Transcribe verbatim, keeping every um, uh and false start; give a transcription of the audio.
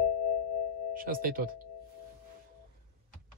Și asta e tot.